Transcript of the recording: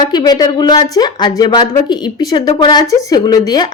বাকি বেটারগুলো আছে আর যে বাদ বাকি ইপি সেদ্ধ করা আছে সেগুলো দিয়ে।